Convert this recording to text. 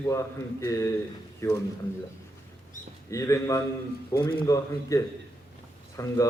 함께 기원합니다. 200만 도민과 함께 상가.